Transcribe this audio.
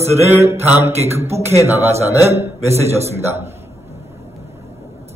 를 다 함께 극복해 나가자는 메시지였습니다.